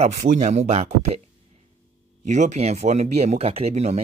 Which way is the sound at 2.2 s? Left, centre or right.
Right.